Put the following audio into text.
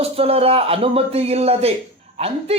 ಅಪೊಸ್ತಲರ ಅನುಮತಿ ಇಲ್ಲದೆ.